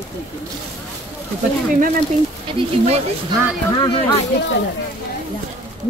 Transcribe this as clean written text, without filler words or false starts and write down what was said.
But remember pink. I think you wear this color. हाँ, this color.